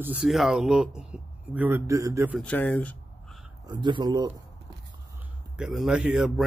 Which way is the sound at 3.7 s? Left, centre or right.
Centre.